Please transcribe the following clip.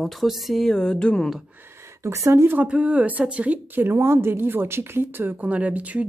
Entre ces deux mondes. Donc c'est un livre un peu satirique, qui est loin des livres chick lit qu'on a l'habitude.